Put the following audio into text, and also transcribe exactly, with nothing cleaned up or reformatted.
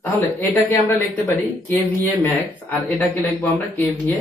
তাহলে এটাকে আমরা লিখতে পারি কেভিএ ম্যাক্স, আর এটাকে লিখবো আমরা কেভিএ।